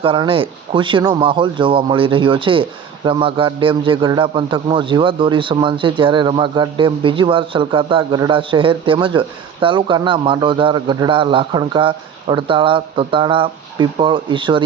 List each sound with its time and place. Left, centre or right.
0.0 s speech: right